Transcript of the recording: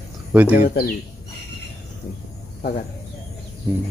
ওইদিকে। দেবতালি বাগান। হুম।